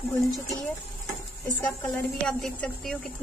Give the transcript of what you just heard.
भुन चुकी है। इसका कलर भी आप देख सकते हो कितना।